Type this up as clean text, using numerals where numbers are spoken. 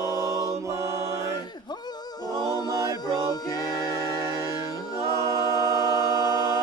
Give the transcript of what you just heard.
Oh my broken heart.